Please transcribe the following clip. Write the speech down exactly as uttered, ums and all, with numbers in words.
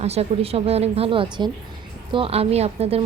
আশা করি সবাই অনেক ভালো আছেন। তো আমি আপনাদের।